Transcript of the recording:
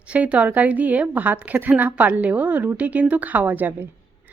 সেই তরকারি দিয়ে ভাত খেতে না পারলেও রুটি কিন্তু খাওয়া যাবে।